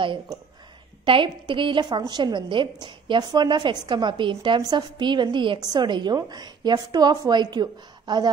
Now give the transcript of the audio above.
இருக்கும். Type 3ல function வந்து f1 of x comma p in terms of p வந்து எக்ஸோடையும் f2 of yq. அதாவது.